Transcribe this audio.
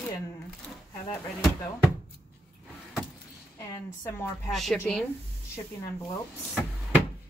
And have that ready to go. And some more packaging. Shipping envelopes.